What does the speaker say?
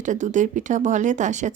এটা দুধের পিঠা বলে, তার সাথে।